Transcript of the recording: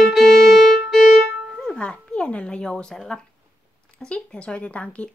Kiinni. Hyvä, pienellä jousella. Sitten soitetaankin.